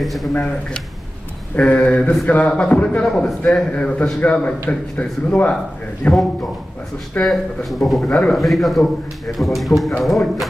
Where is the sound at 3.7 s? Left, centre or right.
Left.